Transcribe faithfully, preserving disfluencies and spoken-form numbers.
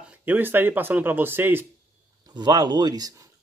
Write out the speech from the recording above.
Eu estarei passando para vocês valores.